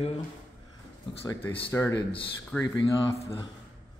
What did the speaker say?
Looks like they started scraping off the